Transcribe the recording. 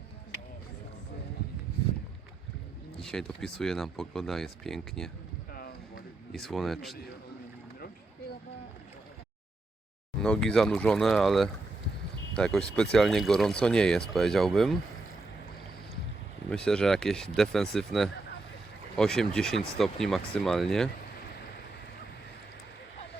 Dzisiaj dopisuje nam pogoda, jest pięknie i słonecznie. Nogi zanurzone, ale jakoś specjalnie gorąco nie jest, powiedziałbym. Myślę, że jakieś defensywne 8-10 stopni maksymalnie.